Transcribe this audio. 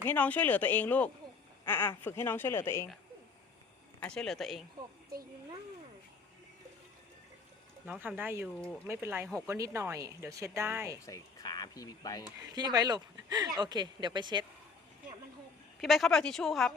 ให้น้องช่วยเหลือตัวเองลูก อ่ะฝึกให้น้องช่วยเหลือตัวเอง อ่ะช่วยเหลือตัวเอง หกจริงนะ น้องทำได้อยู่ ไม่เป็นไรหกก็นิดหน่อย เดี๋ยวเช็ดได้ ใส่ขาพี่บิ๊กไบค์ พี่ไว้หลบ โอเค เดี๋ยวไปเช็ด เนี่ยมันหก พี่ไบค์เข้าไปเอาทิชชู่ครับ